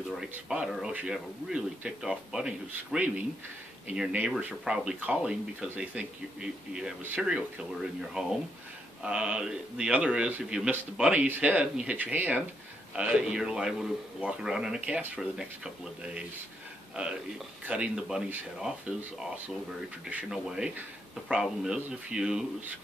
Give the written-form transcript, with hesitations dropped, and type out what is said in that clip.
The right spot, or else you have a really ticked off bunny who's screaming, and your neighbors are probably calling because they think you have a serial killer in your home. The other is if you miss the bunny's head and you hit your hand, you're liable to walk around in a cast for the next couple of days. Cutting the bunny's head off is also a very traditional way. The problem is if you